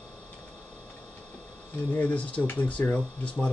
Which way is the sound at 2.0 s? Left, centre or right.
Left.